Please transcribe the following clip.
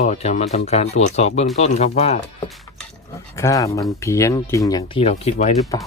ก็จะมาทำการตรวจสอบเบื้องต้นครับว่า ค่ามันเพี้ยนจริงอย่างที่เราคิดไว้หรือเปล่า